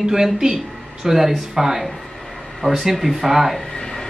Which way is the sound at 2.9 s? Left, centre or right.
Centre.